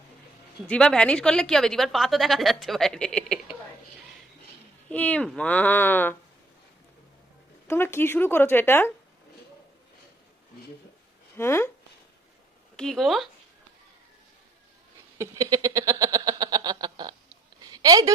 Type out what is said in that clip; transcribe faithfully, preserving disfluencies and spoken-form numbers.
জিবা ভ্যানিশ করলে কি হবে, জিবার পা তো দেখা যাচ্ছে বাইরে। এ মা, তোমরা কি শুরু করেছো এটা? হ্যাঁ, কি গো? এই।